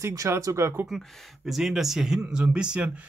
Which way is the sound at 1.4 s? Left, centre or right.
Centre.